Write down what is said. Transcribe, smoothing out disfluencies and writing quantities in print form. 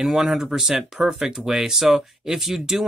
100% perfect way. So if you do